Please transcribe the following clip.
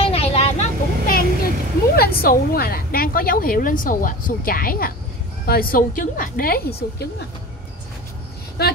Cây này là nó cũng đang muốn lên xù luôn rồi nè, đang có dấu hiệu lên xù ạ, xù chảy ạ. Rồi xù trứng ạ, đế thì xù trứng ạ. Rồi.